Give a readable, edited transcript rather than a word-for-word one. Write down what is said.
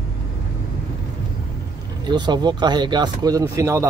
Eu só vou carregar as coisas no final da